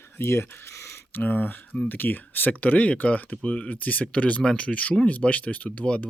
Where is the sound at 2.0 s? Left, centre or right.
Left.